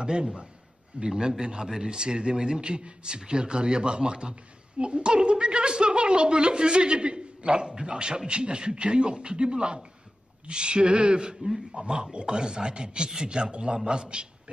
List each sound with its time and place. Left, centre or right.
0.0 s a man's voice: right